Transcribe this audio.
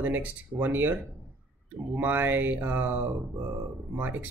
The next 1 year. My